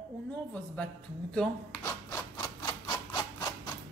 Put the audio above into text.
Un uovo sbattuto.